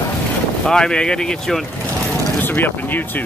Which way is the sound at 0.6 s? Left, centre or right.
Centre.